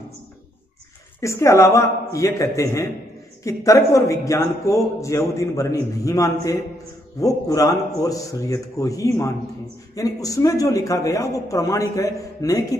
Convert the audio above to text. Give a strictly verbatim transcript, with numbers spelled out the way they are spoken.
इसके अलावा ये कहते हैं कि तर्क और विज्ञान को जियाउद्दीन बरनी नहीं मानते, वो कुरान और शरीयत को ही मानते हैं, यानी उसमें जो लिखा गया वो प्रमाणिक है, न कि।